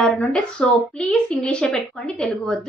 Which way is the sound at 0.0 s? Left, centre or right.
Centre.